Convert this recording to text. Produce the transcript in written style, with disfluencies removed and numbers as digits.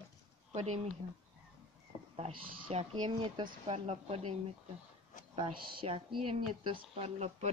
Podej mi ho. Pašák, jemně to spadlo, podej mi to. Pašák, jemně to spadlo, podej.